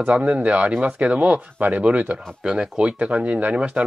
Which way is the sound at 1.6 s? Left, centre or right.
Right.